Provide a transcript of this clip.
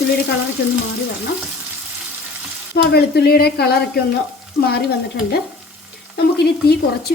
വെളുത്തുള്ളിയുടെ കളറൊക്കെ ഒന്ന് മാറി വരണം. അപ്പോൾ ആ വെളുത്തുള്ളിയുടെ കളറൊക്കെ ഒന്ന് മാറി വന്നിട്ടുണ്ട്. നമുക്കിനി തീ കുറച്ച്.